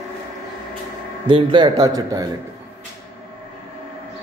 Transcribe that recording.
దీంట్లో attached toilet.